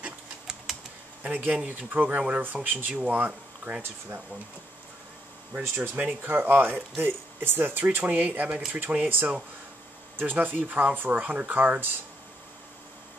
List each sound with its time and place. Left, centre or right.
1.2 s speech: right
5.5 s speech: right